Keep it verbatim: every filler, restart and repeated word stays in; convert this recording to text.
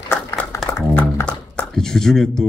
어, 그 주중에 또.